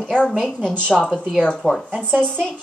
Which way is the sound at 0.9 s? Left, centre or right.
Centre.